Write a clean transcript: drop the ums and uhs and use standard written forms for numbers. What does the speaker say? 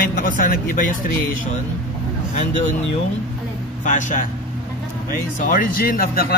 Na kung saan nag-iba yung striation, andoon yung fascia. Okay, so origin of the